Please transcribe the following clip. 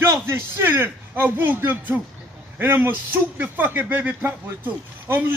Dumps and shit in. I want them too. And I'm gonna shoot the fucking baby papa too. I'm